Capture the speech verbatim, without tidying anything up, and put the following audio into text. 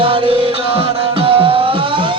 நானே நானனா.